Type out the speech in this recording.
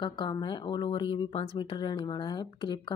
का काम है। ऑल ओवर ये भी 5 मीटर रहने वाला है। क्रेप का।